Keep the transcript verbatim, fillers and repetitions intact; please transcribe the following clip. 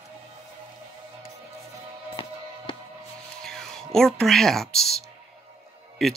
Or perhaps it's